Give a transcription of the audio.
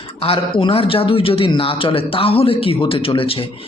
আর ওনার জাদুই যদি না চলে তাহলে কি হতে চলেছে?